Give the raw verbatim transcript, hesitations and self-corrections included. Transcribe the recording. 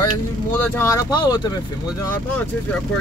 A gente muda de uma hora pra outra, meu filho. Muda de uma hora pra outra. Vocês viram?